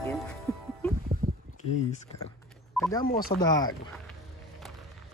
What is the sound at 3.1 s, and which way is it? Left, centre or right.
Speech, left.